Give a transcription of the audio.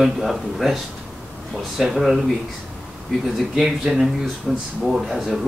Going to have to rest for several weeks because the Games and Amusements Board has a